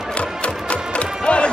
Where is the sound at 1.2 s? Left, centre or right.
Left.